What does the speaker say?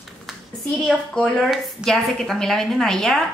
City of Colors, ya sé que también la venden allá.